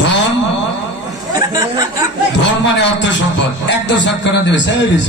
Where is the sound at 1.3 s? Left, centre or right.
Centre.